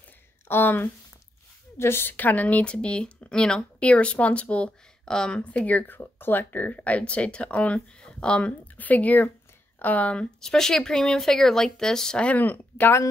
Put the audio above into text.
Just kind of need to be, you know, be a responsible figure collector, I would say, to own figure, especially a premium figure like this. I haven't gotten